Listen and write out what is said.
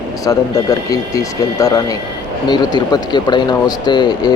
సదన్ దగ్గరికి తీసుకెళ్తారని. మీరు తిరుపతికి ఎప్పుడైనా వస్తే ఏ